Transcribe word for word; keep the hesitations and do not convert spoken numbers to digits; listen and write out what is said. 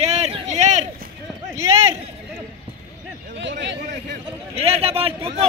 Clear, clear, clear. Clear the ball, two.